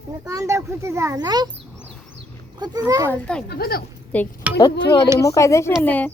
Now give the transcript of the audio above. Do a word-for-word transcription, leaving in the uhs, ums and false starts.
કાંદા ખૂટી જા નહીં ખૂટી જા. તે હથોડી મુકાઈ જશે ને.